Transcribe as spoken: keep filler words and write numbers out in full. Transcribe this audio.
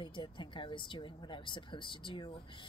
Did think I was doing what I was supposed to do.